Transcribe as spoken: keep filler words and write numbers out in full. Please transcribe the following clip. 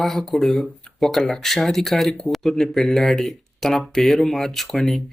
నిర్వాహకుడు ఒక లక్షాధికారి కూతుర్ని పెళ్ళాడి తన పేరు మార్చుకొని.